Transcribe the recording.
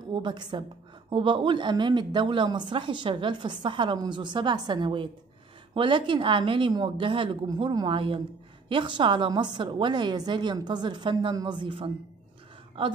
وبكسب، وبقول أمام الدولة مسرحي شغال في الصحراء منذ 7 سنوات، ولكن أعمالي موجهة لجمهور معين يخشى على مصر ولا يزال ينتظر فنا نظيفا.